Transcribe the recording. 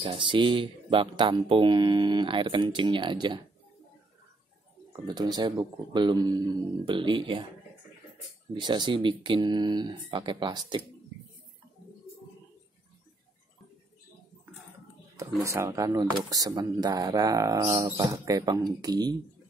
Kasih bak tampung air kencingnya aja. Kebetulan saya belum beli ya. Bisa sih bikin pakai plastik. Atau misalkan untuk sementara pakai pengki.